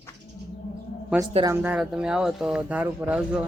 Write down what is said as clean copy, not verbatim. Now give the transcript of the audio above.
મસ્ત રામધારા તમે આવો તો ધાર ઉપર આવજો.